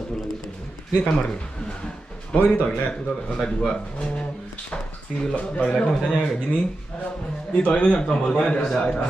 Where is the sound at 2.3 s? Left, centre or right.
Left.